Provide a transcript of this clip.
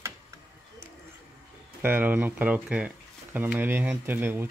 Pero no creo que la mayoría de gente le guste.